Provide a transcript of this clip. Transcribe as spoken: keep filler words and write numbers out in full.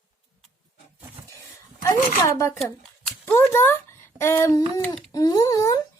Arkadaşlar bakın. Burada e, mumun.